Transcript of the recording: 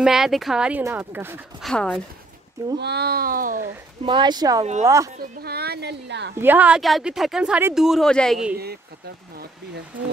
मैं दिखा रही हूँ ना आपका हाल। माशाअल्लाह, सुभान अल्लाह। यहाँ आके आपकी थकन सारी दूर हो जाएगी। ये खतरनाक भी है।